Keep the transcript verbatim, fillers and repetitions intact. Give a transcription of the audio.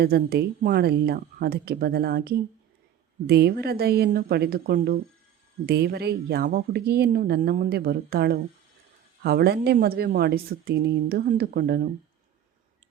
ದಂತೆ ಮಾಡಲಿಲ್ಲ. ಅದಕ್ಕೆ ಬದಲಾಗಿ ದೇವರ ದಯೆಯನ್ನು ಪಡೆದುಕೊಂಡು ದೇವರೇ ಯಾವ ಹುಡುಗಿಯನ್ನು ನನ್ನ ಮುಂದೆ ಬರುತ್ತಾಳೋ ಅವಳನ್ನೇ ಮದುವೆ ಮಾಡಿಸುತ್ತೇನೆ ಎಂದು ಅಂದುಕೊಂಡನು.